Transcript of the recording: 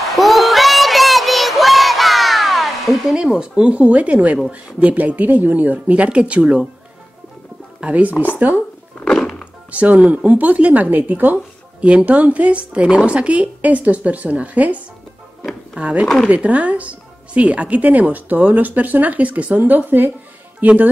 ¡Juguetes y juegan! Hoy tenemos un juguete nuevo de Playtive Junior. Mirad qué chulo. ¿Habéis visto? Son un puzzle magnético y entonces tenemos aquí estos personajes. A ver por detrás. Sí, aquí tenemos todos los personajes, que son 12, y entonces